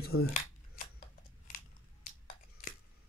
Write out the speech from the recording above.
Tabii.